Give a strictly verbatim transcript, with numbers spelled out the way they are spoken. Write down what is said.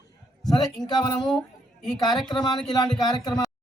సరే, ఇంకా మనము ఈ కార్యక్రమానికి ఇలాంటి కార్యక్రమాలు.